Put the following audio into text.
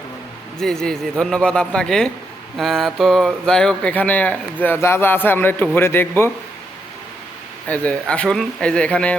জি জি জি, ধন্যবাদ আপনাকে। তো যাই হোক, এখানে যা যা আছে আমরা একটু ঘুরে দেখব। এই যে আসুন, এই যে এখানে।